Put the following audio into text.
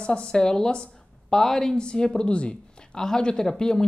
Essas células parem de se reproduzir. A radioterapia